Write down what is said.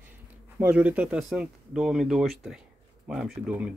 Majoritatea sunt 2023. Mai am și 2023.